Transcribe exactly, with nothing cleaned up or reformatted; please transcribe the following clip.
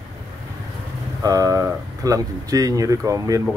អឺថ្លឹងជញ្ជីងឬក៏មានមុខ។